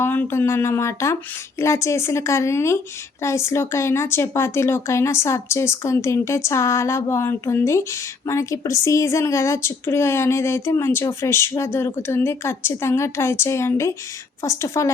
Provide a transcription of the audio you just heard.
బాగుంటుందన్నమాట. ఇలా చేసిన కర్రీని రైస్లోకైనా చపాతీలోకైనా సర్వ్ చేసుకొని తింటే చాలా బాగుంటుంది. మనకి ఇప్పుడు సీజన్ కదా, చిక్కుడుకాయ అనేది అయితే మంచిగా ఫ్రెష్గా దొరుకుతుంది. ఖచ్చితంగా ట్రై చేయండి. First of all.